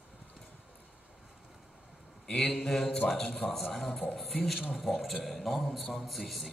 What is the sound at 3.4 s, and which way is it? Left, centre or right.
Speech, left.